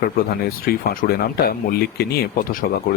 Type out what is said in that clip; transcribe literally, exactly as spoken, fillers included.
প্রধানের স্ত্রী ফাঁসুড়ে নামটা মল্লিককে নিয়ে পথসভা করে।